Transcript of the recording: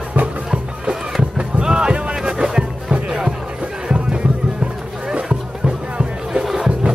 Oh, I don't want to go through that.